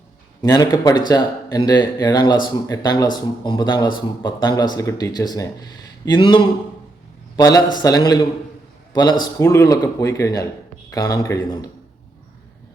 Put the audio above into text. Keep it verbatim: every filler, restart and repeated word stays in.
ഞാനൊക്കെ പഠിച്ച എന്റെ ഏഴാം ക്ലാസ്സും എട്ടാം ക്ലാസ്സും ഒമ്പതാം ക്ലാസ്സും പത്താം ക്ലാസ്സിലൊക്കെ ടീച്ചേഴ്സിനെ ഇന്നും പല സ്ഥലങ്ങളിലും പല സ്കൂളുകളിലൊക്കെ പോയി കഴിഞ്ഞാൽ കാണാൻ കഴിയുന്നുണ്ട്.